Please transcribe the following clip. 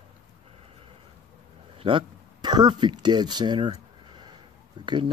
Not perfect dead center, but good.